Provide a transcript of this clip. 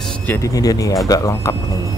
Jadi ini dia nih agak lengkap nih.